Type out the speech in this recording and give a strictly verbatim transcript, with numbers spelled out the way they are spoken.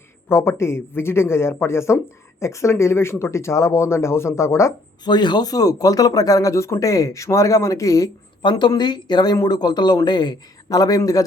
Property visiting అయితే ఏర్పాటు చేస్తాం. ఎక్సలెంట్ ఎలివేషన్ తోటి చాలా బాగుందండి హౌస్ అంతా కూడా. సో ఈ హౌస్ కొలతల ప్రకారంగా చూసుకుంటే సుమారుగా మనకి పంతొమ్మిది ఇరవై మూడు కొలతల్లో ఉండే నలభై ఎనిమిది.